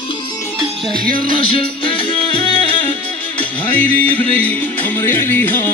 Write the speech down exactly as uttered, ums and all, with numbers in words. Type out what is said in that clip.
باقي الرجل أنا هاي لي يبني عمري عليها.